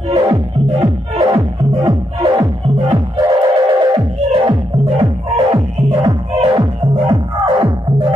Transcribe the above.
(no speech)